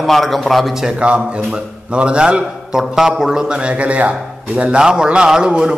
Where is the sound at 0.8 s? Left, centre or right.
Centre.